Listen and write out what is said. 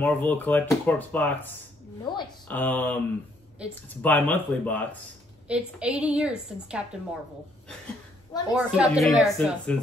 Marvel Collector Corps box. Nice. It's a bi-monthly box. It's 80 years since Captain Marvel. Or Captain America. Since